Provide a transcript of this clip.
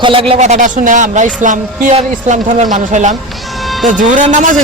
লাগলো কথাটা শুনে, আমরা ইসলাম কি আর ইসলাম ধর্মের মানুষ হইলাম। তো জোহরের নামাজ।